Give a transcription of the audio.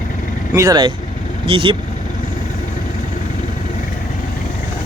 มีเท่าไหร่20